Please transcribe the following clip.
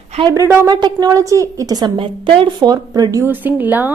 Hybridoma technology, it is a method for producing